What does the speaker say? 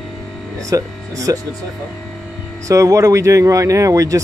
Yeah, so looks good so far. So what are we doing right now? We're just